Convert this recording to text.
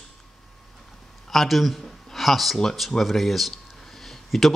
Adam Haslett, whoever he is. You double